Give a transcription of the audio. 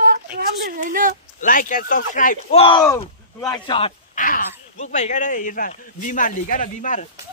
राम्रो छैन। Like and subscribe. Oh, right shot. Book भाइ क्या इरफान बिमार लिका न बिमार।